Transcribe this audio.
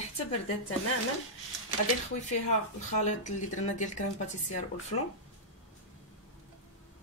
حتى بردات تماما. غادي نخوي فيها الخليط اللي درنا ديال crème pâtissière وال flan.